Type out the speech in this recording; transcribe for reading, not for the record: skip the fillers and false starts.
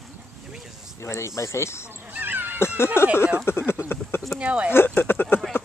You want to eat my face? I'm gonna hit you. You know it.